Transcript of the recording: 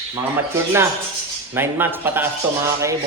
Mga mature na. 9 months pataas to mga kaibon.